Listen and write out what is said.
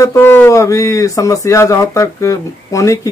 तो अभी समस्या जहाँ तक पानी की।